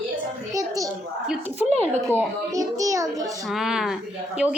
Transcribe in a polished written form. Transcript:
ಯುತಿ. ಯುತಿ full ಹೇಳ್ಬೇಕು. ಯುತಿ ಯೋಗೀಶ್. ಹಾಂ, ಯೋಗಿ.